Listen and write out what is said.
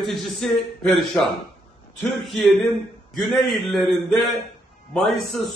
Üreticisi perişan. Türkiye'nin güney illerinde Mayıs'ın